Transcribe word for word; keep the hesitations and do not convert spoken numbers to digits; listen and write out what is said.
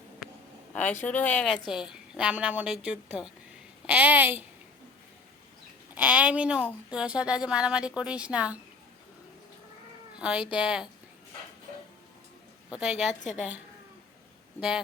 ওই শুরু হয়ে গেছে রাম রাবণের যুদ্ধ। এই এই মিনু, তুই ওর সাথে আজ মারামারি করিস না। ওই দেখ কোথায় যাচ্ছে, দেখ দেখ।